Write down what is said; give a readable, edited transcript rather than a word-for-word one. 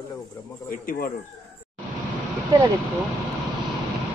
ಗಟ್ಟಿ ಪಾಡು. ಇತ್ತೆಲ್ಲ ದಿಕ್ಕು.